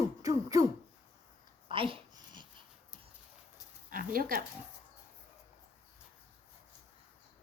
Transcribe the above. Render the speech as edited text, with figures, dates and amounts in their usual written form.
จุ้งจุ้ง ไป อ่ะเลี้ยวกลับ